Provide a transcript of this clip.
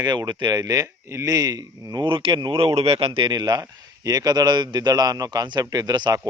ಉಡುತ್ತೀರ. ಇಲ್ಲಿ 100ಕ್ಕೆ 100 ಉಡ್ಬೇಕಂತ ಏನಿಲ್ಲ, ಏಕದಳ ದ್ವಿದಳ ಅನ್ನೋ ಕಾನ್ಸೆಪ್ಟ್ ಇದ್ದರೆ ಸಾಕು.